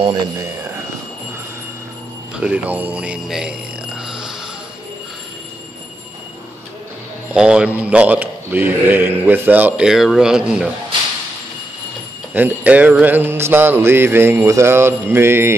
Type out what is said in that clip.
On in there. Put it on in there. I'm not leaving without Aaron. And Aaron's not leaving without me.